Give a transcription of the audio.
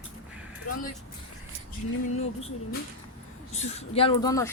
Buranın da cinli minli olduğu söyleniyor. Yusuf gel oradan da.